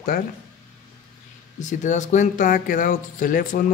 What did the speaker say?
Y si te das cuenta, ha quedado tu teléfono.